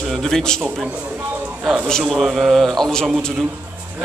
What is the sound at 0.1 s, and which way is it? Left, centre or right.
Speech, centre.